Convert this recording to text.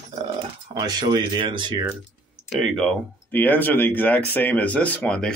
I want to show you the ends here. There you go. The ends are the exact same as this one. They